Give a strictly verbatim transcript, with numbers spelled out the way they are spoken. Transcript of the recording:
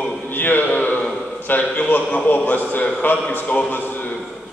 Є це як пілотна область, Харківська область.